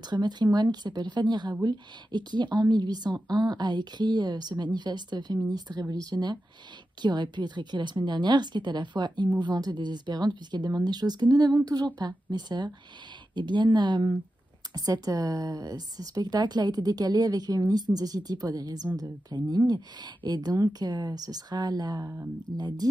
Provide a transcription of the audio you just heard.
Matrimoine qui s'appelle Fanny Raoul et qui, en 1801, a écrit ce manifeste féministe révolutionnaire qui aurait pu être écrit la semaine dernière, ce qui est à la fois émouvante et désespérante puisqu'elle demande des choses que nous n'avons toujours pas, mes sœurs. Eh bien, ce spectacle a été décalé avec Feminist in the City pour des raisons de planning. Et donc, ce sera la